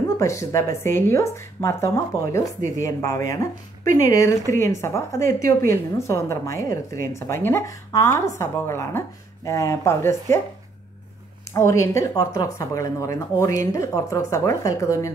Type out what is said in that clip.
പരിശുദ്ധ ബസേലിയോസ് മാർത്തോമ പൗലോസ് ദ്വിതീയൻ ബാവയാണ്. പിന്നീട് എറിത്രിയൻ സഭ, അത് എത്യോപ്യയിൽ നിന്ന് സ്വതന്ത്രമായ എറിത്രിയൻ സഭ. ഇങ്ങനെ 6 സഭകളാണ് പൗരസ്ത്യ ഓറിയന്റൽ ഓർത്തഡോക്സ് സഭകൾ എന്ന് പറയുന്നത്. ഓറിയന്റൽ ഓർത്തഡോക്സ് സഭകൾ, കൽക്കദോന്യൻ